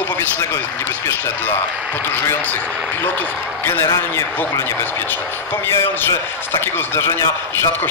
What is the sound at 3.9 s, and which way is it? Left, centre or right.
Speech, left.